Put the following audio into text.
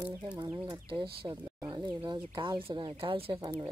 అందుకే మనం కూడా టేస్ట్ చూద్దామని ఈరోజు కాల్చే పని.